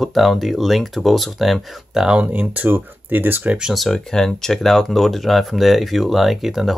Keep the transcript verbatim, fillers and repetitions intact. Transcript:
Put down the link to both of them down into the description so you can check it out and order it right from there if you like it. And I